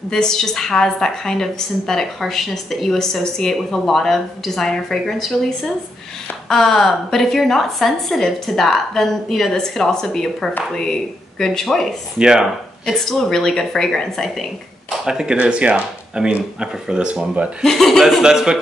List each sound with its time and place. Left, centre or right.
0.1 s a woman's voice: centre
6.5 s a woman's voice: centre
12.2 s a man's voice: centre
12.8 s a woman's voice: centre
15.0 s a man's voice: centre
17.6 s a man's voice: centre
18.2 s a man's voice: centre